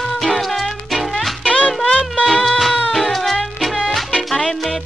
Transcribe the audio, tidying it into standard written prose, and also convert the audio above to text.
Oh mama, I met.